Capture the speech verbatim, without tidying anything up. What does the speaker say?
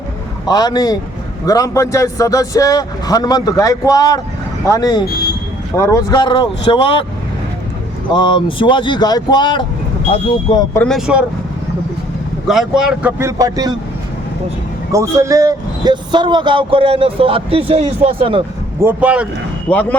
आणि ग्रामपंचायत सदस्य हनुमंत गायकवाड आणि रोजगार सेवक अम, शिवाजी गायकवाड, अजून परमेश्वर गायकवाड, कपिल पाटील कौशल्ये, हे सर्व गावकऱ्यांना स- अतिशय विश्वासानं गोपाळ वाघमा.